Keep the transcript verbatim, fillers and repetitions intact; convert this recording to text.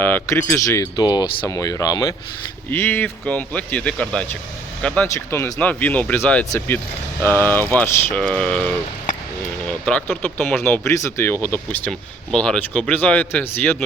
Кріпіжі до самої рами. І в комплекті йде карданчик. Карданчик, хто не знав, він обрізається під е, ваш е, м, трактор, тобто можна обрізати його, допустим, болгарочку обрізаєте, з'єднуєте.